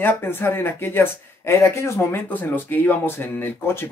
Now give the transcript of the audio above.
A pensar en aquellos momentos en los que íbamos en el coche.